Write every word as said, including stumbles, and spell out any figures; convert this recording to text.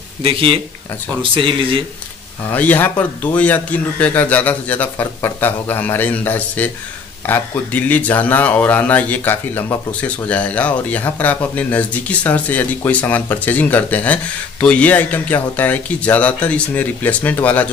देखिए अच्छा। और उससे ही लीजिए। हाँ, यहाँ पर दो या तीन रुपये का ज़्यादा से ज़्यादा फ़र्क पड़ता होगा हमारे अंदाज से। आपको दिल्ली जाना और आना ये काफ़ी लंबा प्रोसेस हो जाएगा। और यहाँ पर आप अपने नज़दीकी शहर से यदि कोई सामान परचेजिंग करते हैं तो ये आइटम क्या होता है कि ज़्यादातर इसमें रिप्लेसमेंट वाला जो।